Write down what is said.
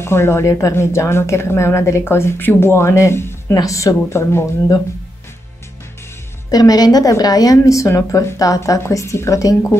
Con l'olio e il parmigiano, che per me è una delle cose più buone in assoluto al mondo. Per merenda da Brian mi sono portata questi protein.